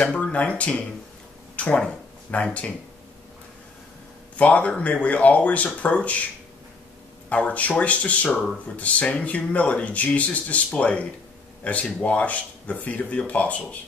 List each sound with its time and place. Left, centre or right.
0.0 s speech: centre
4.4 s speech: centre
7.2 s speech: centre
8.3 s speech: centre
8.7 s speech: centre